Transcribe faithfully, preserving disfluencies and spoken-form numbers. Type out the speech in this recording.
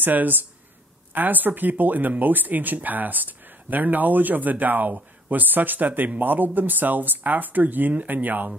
Says, as for people in the most ancient past, their knowledge of the Tao was such that they modeled themselves after yin and yang.